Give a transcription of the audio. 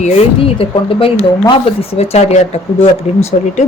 எழுதி இதை கொண்டு போய் இந்த உமாபதி சிவாச்சாரியார்கிட்ட கொடு அப்படின்னு சொல்லிட்டு.